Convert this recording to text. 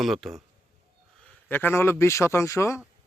এখানে হলো 20 শতাংশ।